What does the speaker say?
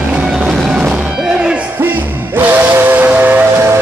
It is.